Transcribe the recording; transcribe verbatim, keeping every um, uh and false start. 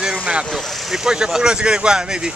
Un attimo. E poi c'è pure la sigaretta qua, vedi?